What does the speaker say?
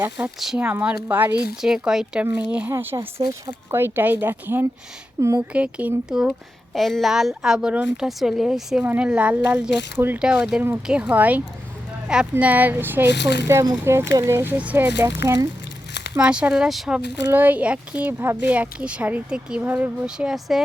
দেখাচ্ছি আমার বাড়ির যে কয়টা মেয়ে হাঁস আছে সব কয়টাই দেখেন মুখে কিন্তু লাল আবরণটা চলে এসেছে, মানে লাল লাল যে ফুলটা ওদের মুখে হয় আপনার সেই ফুলটা মুখে চলে এসেছে। দেখেন মাশাআল্লাহ সবগুলোই একইভাবে একই সারিতে কিভাবে বসে আছে।